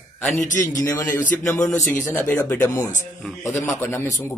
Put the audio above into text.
An nitie gine mane osiepna moro noseng'isa nabedo abeda mos. Odhi mako na misungu.